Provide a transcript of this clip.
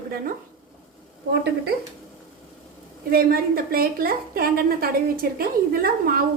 போட்டுக்கிட்டு இதே மாதிரி இந்த பிளேட்டில் தேங்காய் எண்ணெய் தடவி வச்சுருக்கேன். இதில் மாவு.